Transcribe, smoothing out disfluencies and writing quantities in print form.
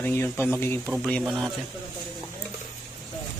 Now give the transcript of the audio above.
Yun pa yung magiging problema natin.